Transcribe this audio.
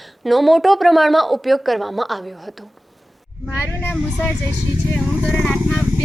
નો મોટો પ્રમાણમાં ઉપયોગ કરવામાં આવ્યો હતો. મારું નામ મુસા જયશ્રી છે. હું ધોરણ 8માં.